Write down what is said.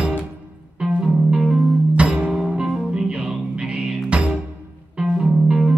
The young man.